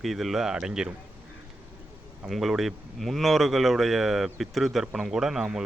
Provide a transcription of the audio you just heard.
இதில் அடங்கிடும். உங்களுடைய முன்னோர்களுடைய பித்ரு தர்ப்பணம் கூட